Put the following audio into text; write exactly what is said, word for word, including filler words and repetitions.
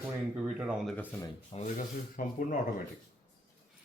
কোনো ইনকিউবেটর আমাদের কাছে নেই, আমাদের কাছে সম্পূর্ণ অটোমেটিক।